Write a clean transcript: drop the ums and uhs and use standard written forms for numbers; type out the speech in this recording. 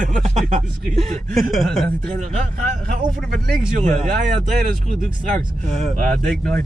Schieten. Dan zegt die trainer, ga oefenen met links, jongen. Ja, trainer is goed, doe ik straks. Maar ik denk nooit.